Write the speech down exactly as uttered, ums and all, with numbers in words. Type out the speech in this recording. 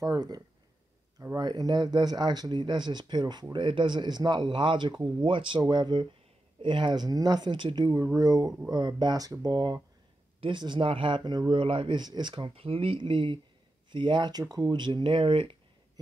Further. All right, and that that's actually that's just pitiful. It doesn't, it's not logical whatsoever. It has nothing to do with real uh, basketball. This does not happen in real life. It's, it's completely theatrical, generic.